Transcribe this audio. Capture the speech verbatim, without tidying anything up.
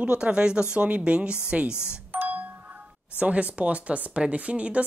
Tudo através da sua Mi Band seis. São respostas pré-definidas.